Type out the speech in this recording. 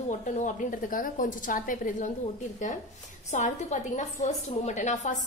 ஒட்டணும் அப்படின்றதுக்காக கொஞ்சம் சார்ட் பேப்பர் இதில் வந்து ஒட்டியிருக்கேன். ஸோ அடுத்து பார்த்தீங்கன்னா ஃபர்ஸ்ட் மூமெண்ட் நான் ஃபர்ஸ்ட்.